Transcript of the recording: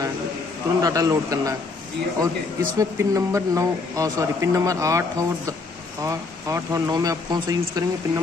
है, तुरंत data load करना है। और इसमें pin number 9, sorry pin number 8 और 9 में आप कौन सा यूज करेंगे, पिन।